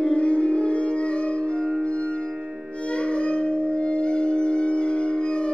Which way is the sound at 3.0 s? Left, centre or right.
Left.